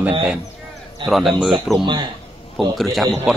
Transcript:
មែនទែនគ្រាន់តែមើលព្រំភូមិគ្រឹះចាស់របស់គាត់។